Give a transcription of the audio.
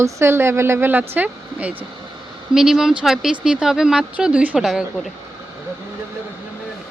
Wholesale available আছে। এই যে মিনিমাম 6 পিস নিতে হবে, মাত্র 200 টাকা করে।